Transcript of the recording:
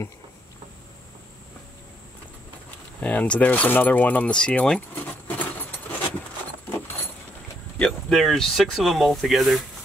And there's another one on the ceiling. Yep, there's 6 of them all together.